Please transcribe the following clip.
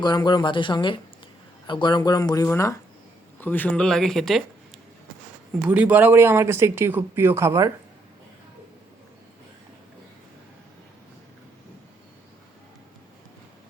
গরম গরম ভাতের সঙ্গে আর গরম গরম ভুড়ি ভুনা খুবই সুন্দর লাগে খেতে। ভুড়ি বরাবরই আমার কাছে একটি খুব প্রিয় খাবার।